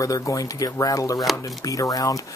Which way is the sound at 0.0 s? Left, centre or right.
Left.